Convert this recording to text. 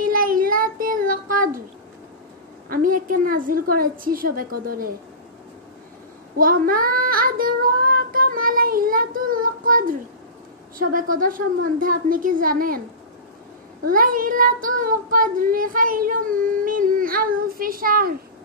লাইলাতুল কদর, আমি একে নাজিল করেছি শবে কদরে। ওয়ামা আদরাকা মা লাইলাতুল কদর, শবে কদর সম্বন্ধে আপনি কি জানেন? লাইলাতুল কদরি খায়রুম মিন আলফি শাহর।